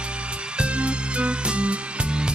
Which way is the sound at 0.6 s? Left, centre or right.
Right.